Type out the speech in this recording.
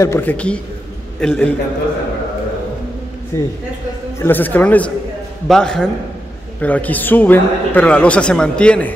Porque aquí sí, los escalones bajan, pero aquí suben, pero la losa se mantiene.